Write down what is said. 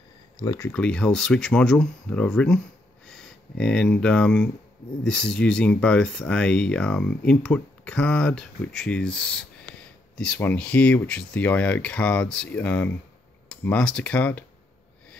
Electrically held switch module that I've written, and this is using both a input card, which is this one here, which is the IO cards master card.